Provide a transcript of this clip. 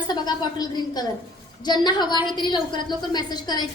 असं बघा, bottle green colour. ज्यांना हवा आहे तरी लवकरात लवकर मेसेज करायचा.